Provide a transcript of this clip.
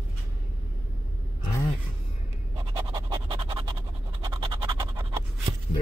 All right.